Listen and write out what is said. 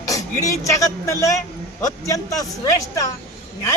ಇಡೀ ಜಗತ್ತಿನಲ್ಲೇ ಅತ್ಯಂತ ಶ್ರೇಷ್ಠ ನ್ಯಾಯ.